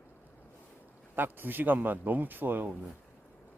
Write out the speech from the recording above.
딱 2시간만. 너무 추워요, 오늘.